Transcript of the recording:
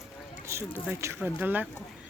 Що до вечора далеко.